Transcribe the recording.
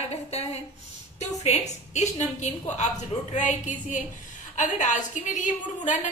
रहता है। तो फ्रेंड्स, इस नमकीन को आप जरूर ट्राई कीजिए। अगर आज की मेरी ये मुरमुरा।